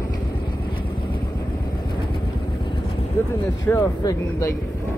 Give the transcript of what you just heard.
Good thing this trail freaking like